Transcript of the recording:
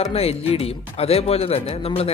LED-യും അതേപോലെ തന്നെ നമ്മൾ.